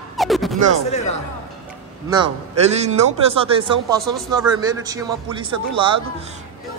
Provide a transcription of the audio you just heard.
Não. Acelerar. Não, ele não prestou atenção, passou no sinal vermelho, tinha uma polícia do lado.